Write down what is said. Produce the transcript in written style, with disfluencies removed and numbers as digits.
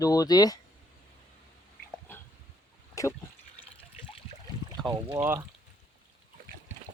ดูสิ ชึบ เข้าบ่